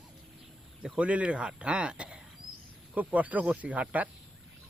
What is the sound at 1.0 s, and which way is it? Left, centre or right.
Speech, right.